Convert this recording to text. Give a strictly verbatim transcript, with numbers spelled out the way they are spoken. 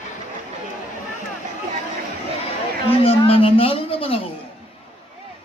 Na mananalo naman ako.